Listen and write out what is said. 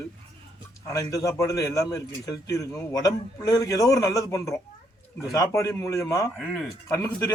ஆனால் இந்த சாப்பாடுல எல்லாமே இருக்குது, ஹெல்த்தி இருக்கும். உடம்பு பிள்ளைகளுக்கு ஏதோ ஒரு நல்லது பண்ணுறோம் இந்த சாப்பாடு மூலியமா. கண்ணுக்கு தெரியாத.